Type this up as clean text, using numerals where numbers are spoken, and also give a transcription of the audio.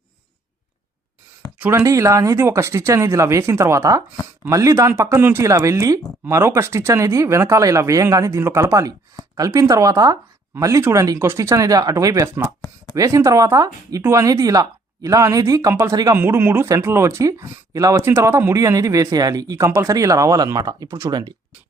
చూడండి, ఇలా అనేది ఒక స్టిచ్ అనేది ఇలా వేసిన తర్వాత మళ్ళీ దాని పక్క నుంచి ఇలా వెళ్ళి మరొక స్టిచ్ అనేది వెనకాల ఇలా వేయంగానే దీనిలో కలపాలి. కలిపిన తర్వాత మళ్ళీ చూడండి ఇంకో స్టిచ్ అనేది అటువైపు వేస్తున్నా. వేసిన తర్వాత ఇటు అనేది ఇలా ఇలా అనేది కంపల్సరీగా 3 3 సెంటర్లో వచ్చి ఇలా వచ్చిన తర్వాత ముడి అనేది వేసేయాలి. ఈ కంపల్సరీ ఇలా రావాలన్నమాట. ఇప్పుడు చూడండి.